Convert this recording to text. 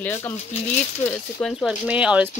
Complete sequence work में और इसमें।